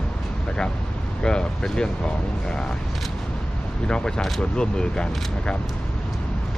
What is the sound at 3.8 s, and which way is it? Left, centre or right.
Speech, centre.